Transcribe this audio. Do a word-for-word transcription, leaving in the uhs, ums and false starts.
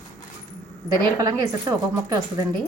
ధనియాల పలంగా వేసేస్తే ఒక్కొక్క ముక్క వస్తుందండి.